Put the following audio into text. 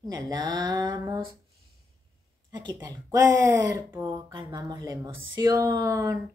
Inhalamos, aquieta el cuerpo, calmamos la emoción.